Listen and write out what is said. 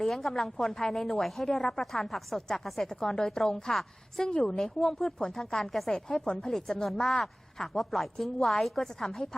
ลี้ยงกำลังพลภายในหน่วยให้ได้รับประทานผักสดจากเกษตรกรโดยตรงค่ะ ซึ่งอยู่ในห้วงพืชผลทางการเกษตรให้ผลผลิตจำนวนมาก หากว่าปล่อยทิ้งไว้ก็จะทำให้